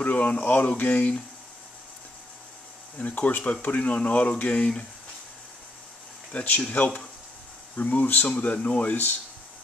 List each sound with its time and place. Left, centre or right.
0.0 s speech: left
3.0 s speech: left
6.3 s speech: left